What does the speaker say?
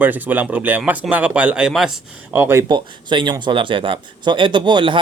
6, walang problema. Mas kumakapal ay mas okay po sa inyong solar setup. So, eto po lahat.